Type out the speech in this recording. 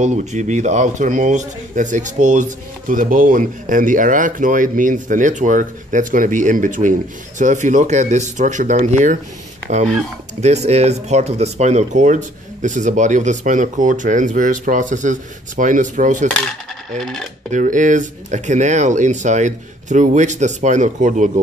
Which will be the outermost that's exposed to the bone, and the arachnoid means the network that's going to be in between. So if you look at this structure down here, this is part of the spinal cord. This is the body of the spinal cord, transverse processes, spinous processes, and there is a canal inside through which the spinal cord will go.